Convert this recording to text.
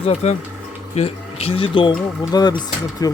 Zaten ikinci doğumu. Bunda da bir sıkıntı yok.